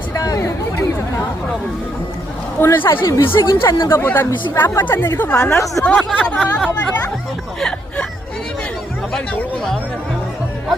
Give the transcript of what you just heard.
오늘 사실 미스김 찾는 것보다 미스김 아빠 찾는 게 더 많았어. 아, 빨리 놀고 나왔네.